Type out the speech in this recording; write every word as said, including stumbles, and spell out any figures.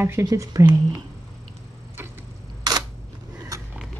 Captured his prey.